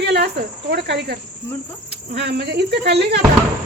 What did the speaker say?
गेलं असं थोडं खाली कर. हा, म्हणजे इतकं खाल्ले का आता?